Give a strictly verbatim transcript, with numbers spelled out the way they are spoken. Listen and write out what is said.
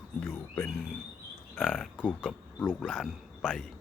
อยู่เป็น คู่กับลูกหลานไป